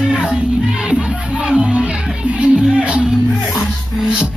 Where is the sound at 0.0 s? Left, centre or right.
Right.